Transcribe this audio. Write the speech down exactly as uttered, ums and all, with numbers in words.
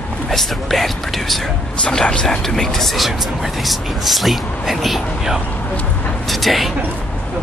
As the band producer, sometimes I have to make decisions on where they eat, sleep and eat, yo. Today,